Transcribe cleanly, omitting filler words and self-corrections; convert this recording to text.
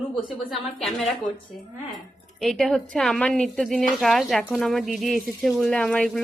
বসে বসে আমার ক্যামেরা করছে। হ্যাঁ, এইটা হচ্ছে আমার নিত্যদিনের কাজ। এখন আমার দিদি এসেছে বলে আমার এগুলো।